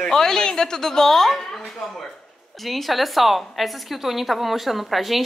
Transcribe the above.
Oi, linda, tudo bom? Com muito amor. Gente, olha só, essas que o Tony tava mostrando pra gente.